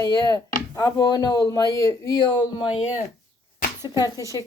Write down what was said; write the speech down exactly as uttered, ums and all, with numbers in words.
Abone olmayı, üye olmayı, süper teşekkür.